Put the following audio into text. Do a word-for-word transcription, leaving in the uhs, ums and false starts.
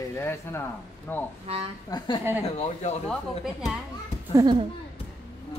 Đấy, xem nào, nó. Hả? Gấu cho. Bó không biết nhá.